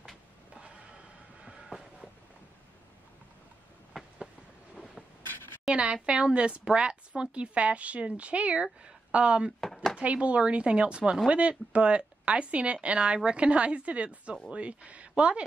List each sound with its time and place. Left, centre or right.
1.4 s vehicle: centre
4.7 s a sound: centre
5.7 s a woman's voice: right